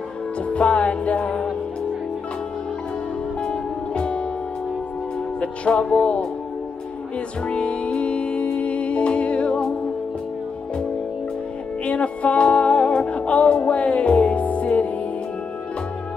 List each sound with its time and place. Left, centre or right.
0.5 s music: left
3.4 s music: left
5.4 s music: left
7.4 s music: left
11.8 s music: left